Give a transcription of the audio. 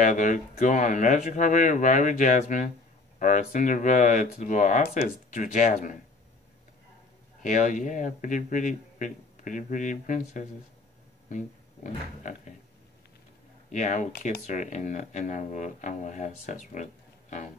Rather go on a magic carpet ride with Jasmine or Cinderella to the ball? I say it's Jasmine. Hell yeah, pretty, pretty, pretty, pretty, pretty princesses. Wink, wink. Okay. Yeah, I will kiss her and I will have sex with.